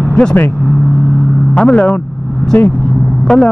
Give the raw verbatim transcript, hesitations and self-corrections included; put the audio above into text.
Just me. I'm alone. See? Alone.